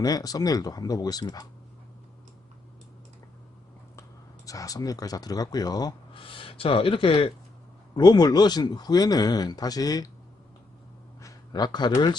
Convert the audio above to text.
썸네일도 한번 넣어보겠습니다. 자, 썸네일까지 다 들어갔고요. 자, 이렇게 롬을 넣으신 후에는 다시 라카를.